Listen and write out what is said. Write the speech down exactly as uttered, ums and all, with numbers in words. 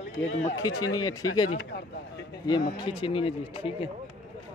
ये एक मक्खी चीनी है, ठीक है जी, ये मक्खी चीनी है जी, ठीक है।